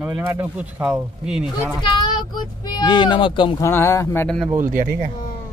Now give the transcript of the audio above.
बोले मैडम कुछ खाओ, घी नहीं खाना, कुछ खाओ कुछ पियो, घी नमक कम खाना है, मैडम ने बोल दिया, ठीक है।